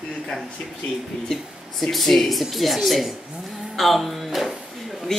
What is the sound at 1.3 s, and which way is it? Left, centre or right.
Speech, centre.